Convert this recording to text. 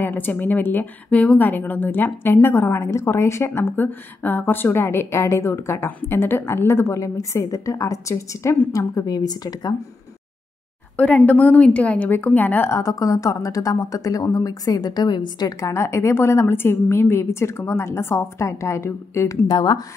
അറിയാമല്ലോ ചെമ്മീന് വലിയ വേവും കാര്യങ്ങളൊന്നുമില്ല. എണ്ണ കുറവാണെങ്കിൽ കുറേശ്ശെ നമുക്ക് കുറച്ചുകൂടി ആഡ് ചെയ്ത് കൊടുക്കാം കേട്ടോ. എന്നിട്ട് നല്ലതുപോലെ മിക്സ് ചെയ്തിട്ട് അടച്ച് വെച്ചിട്ട് നമുക്ക് വേവിച്ചിട്ടെടുക്കാം. ഒരു 2-3 മിനിറ്റ് കഴിഞ്ഞപ്പോഴേക്കും ഞാൻ അതൊക്കെ ഒന്ന് തുറന്നിട്ട് ആ മൊത്തത്തിൽ ഒന്ന് മിക്സ് ചെയ്തിട്ട് വേവിച്ചിട്ടെടുക്കുകയാണ്. ഇതേപോലെ നമ്മൾ ചെമ്മീൻ വേവിച്ചെടുക്കുമ്പോൾ നല്ല സോഫ്റ്റായിട്ടായിരിക്കും ഉണ്ടാവുക.